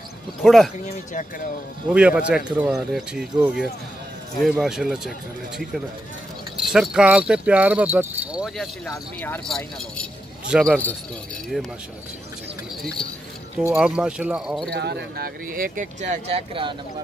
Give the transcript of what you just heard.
तो थोड़ा बकरियां भी चेक कराओ। वो भी आप चेक करवा रहे हैं, ठीक हो गया। ये माशाल्लाह चेक कर ले, ठीक है ना सर। काल ते प्यार मोहब्बत हो जैसी लाजमी यार भाई ना लो। जबरदस्त हो गया। ये माशाल्लाह चेक कर, ठीक है। तो अब माशाल्लाह और यार नागरी एक एक चेक करा नंबर।